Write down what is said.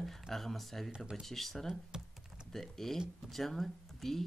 هغه مساوي که په چیش سره؟ د A جمع B.